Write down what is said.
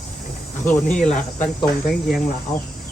เอานี่ล่ะตั้งตรงทั้งเอียงล่ะเอา